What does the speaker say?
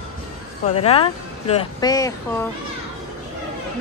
¿Podrá? Los espejos.